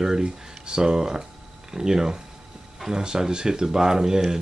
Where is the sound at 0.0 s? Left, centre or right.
Centre.